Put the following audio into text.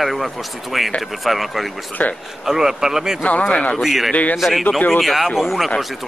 Una costituente per fare una cosa di questo genere. Allora al Parlamento No, non è una potranno dire devi andare in sì, doppia votazione. nominiamo una costituente.